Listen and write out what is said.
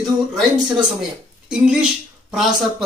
ಇದು ರೈಮ್ಸಿನ ಸಮಯ, ಇಂಗ್ಲಿಷ್ ಪ್ರಾಸ.